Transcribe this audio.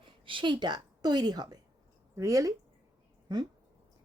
সেইটা তৈরি হবে। রিয়েলি? হুম।